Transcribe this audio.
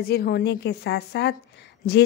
होने के साथ साथ।